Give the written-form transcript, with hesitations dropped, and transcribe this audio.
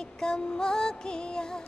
कम्मा किया।